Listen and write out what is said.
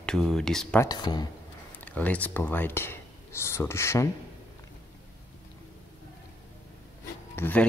To this platform, let's provide solution. Very.